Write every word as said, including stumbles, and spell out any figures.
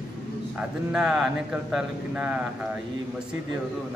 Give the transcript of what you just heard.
ಅದನ್ನು ಆನೇಕಲ್ ತಾಲೂಕಿನ ಈ ಮಸೀದಿಯವರು.